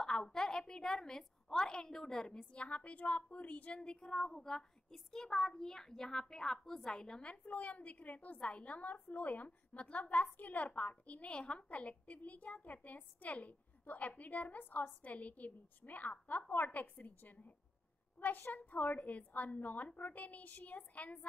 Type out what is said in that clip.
Outer epidermis और endodermis, यहाँ पे जो आपको रीजन दिख रहा होगा, इसके बाद ये यहाँ पे आपको xylem and phloem दिख रहे हैं। तो जाइलम और फ्लोएम मतलब वैस्कुलर पार्ट, इन्हें हम कलेक्टिवली क्या कहते हैं, स्टेले। तो एपिडर्मिस और स्टेले के बीच में आपका कॉर्टेक्स रीजन है। Question third is a non proteinaceous enzyme.